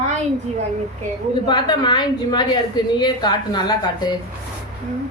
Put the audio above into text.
இஞ்சி வாங்கியிருக்கேன். இது பார்த்தா மா இஞ்சி மாதிரியா இருக்கு. நீயே காட்டு, நல்லா காட்டு. ம்.